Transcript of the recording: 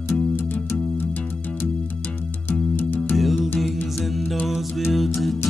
Buildings and doors built to